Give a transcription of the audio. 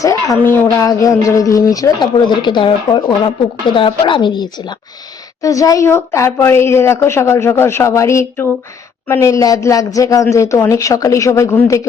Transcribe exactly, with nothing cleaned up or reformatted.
আমি ওরা আগে অঞ্জলি দিয়ে নিয়েছিল, তারপর ওদেরকে দেওয়ার পর, ও আমার পুকুকে দেওয়ার পর আমি দিয়েছিলাম। তো যাই হোক, তারপরে এই যে দেখো সকাল সকাল সবারই একটু মানে ল্যাদ লাগছে, কারণ যেহেতু অনেক সকালেই সবাই ঘুম থেকে।